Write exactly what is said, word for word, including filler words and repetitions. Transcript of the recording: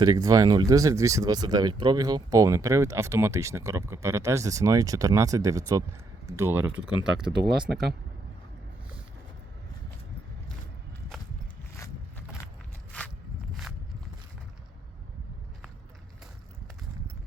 Рік два нуль дизель, двісті двадцять дев'ять пробігу, повний привід, автоматична коробка передач за ціною чотирнадцять дев'ятсот доларів. Тут контакти до власника.